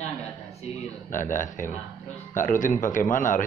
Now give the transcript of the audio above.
Nggak ada hasil. Nggak ada hasil. Nah, terus nggak rutin bagaimana? Harus.